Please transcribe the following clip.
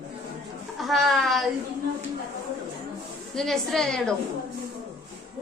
Hi, ನಿನ್ನ ಹೆಸರೇನು ಹೇಳು.